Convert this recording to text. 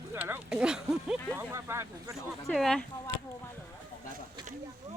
เบื่อแล้ว เพราะว่าบ้านผมก็ท่วม ใช่ไหม ออกได้ปะ